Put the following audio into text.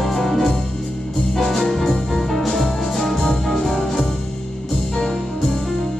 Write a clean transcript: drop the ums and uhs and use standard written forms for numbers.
(no speech)